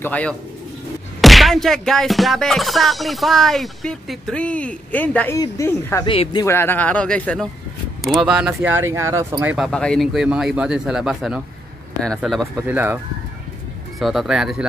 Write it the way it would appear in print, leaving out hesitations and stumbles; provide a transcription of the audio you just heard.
Ko kayo. Time check guys, grabe, exactly 5:53 in the evening. Grabe, evening, wala nang araw guys, ano. Bumaba na si Haring Araw. So ngayon papakainin ko yung mga ibon natin sa labas, ano. Ayan, nasa labas pa sila, oh. So tatry natin sila.